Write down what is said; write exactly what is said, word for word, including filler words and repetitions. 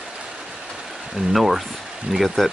and north. And you got that.